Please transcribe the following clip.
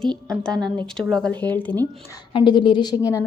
ಅಂತ ನಾನು ನೆಕ್ಸ್ಟ್ ವ್ಲಾಗಲ್ಲಿ ಹೇಳ್ತೀನಿ. ಆ್ಯಂಡ್ ಇದು ಲಿರಿಷಿಗೆ ನಾನು.